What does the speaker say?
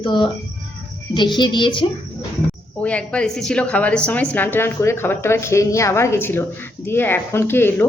তো দেখিয়ে দিয়েছে। ওই একবার এসেছিলো খাবারের সময়, স্নান টান করে খাবার টাবার খেয়ে নিয়ে আবার গেছিলো, দিয়ে এখন কে এলো।